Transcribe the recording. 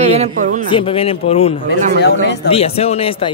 Vienen por una. Siempre vienen por una. Pero sea honesta. Día, sea honesta.